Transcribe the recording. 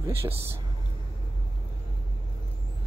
Vicious.